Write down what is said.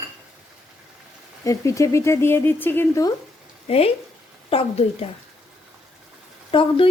এর পিঠে পিঠে দিয়ে দিচ্ছি কিন্তু এই টক দইটা। টক দই।